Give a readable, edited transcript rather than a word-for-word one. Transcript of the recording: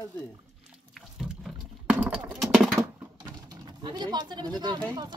Abi de parça.